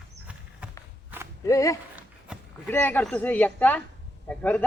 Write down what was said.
ए ए, इकडे काय करतोस रे एकटा? त्या घर?